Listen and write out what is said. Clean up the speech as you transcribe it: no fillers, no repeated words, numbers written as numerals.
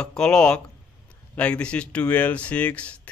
Clock, like this is 12, 6,